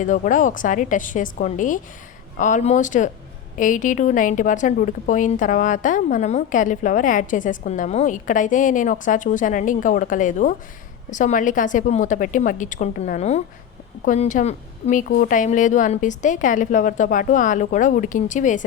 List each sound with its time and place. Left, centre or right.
0.0 s a woman's voice: left